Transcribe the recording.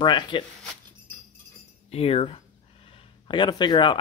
Bracket here. I got to figure out.